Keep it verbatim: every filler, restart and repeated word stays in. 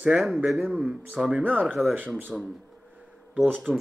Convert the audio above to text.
Sen benim samimi arkadaşımsın, dostum.